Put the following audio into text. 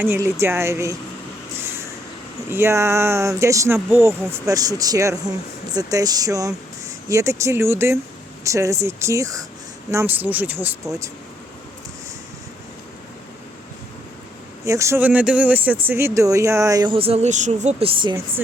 Лідяєвій. Я вдячна Богу в першу чергу за те, що є такі люди, через яких нам служить Господь. Якщо ви не дивилися це відео, я його залишу в описі.